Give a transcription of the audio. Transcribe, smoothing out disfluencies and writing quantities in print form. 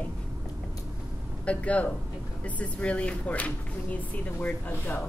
Ago. This is really important when you see the word ago.